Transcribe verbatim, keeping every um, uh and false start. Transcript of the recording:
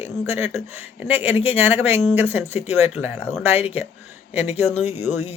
ഭയങ്കരമായിട്ട് എന്നെ എനിക്ക് ഞാനൊക്കെ ഭയങ്കര സെൻസിറ്റീവായിട്ടുള്ള ആളാണ്. അതുകൊണ്ടായിരിക്കാം എനിക്കൊന്നും.